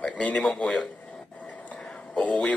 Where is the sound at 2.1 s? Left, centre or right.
Left.